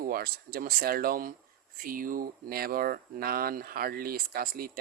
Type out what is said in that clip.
ওয়ার্ডস, যেমন seldom, few, never, none, hardly, scarcely.